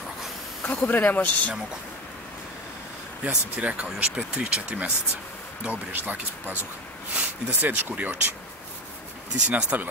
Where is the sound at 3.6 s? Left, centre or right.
Right.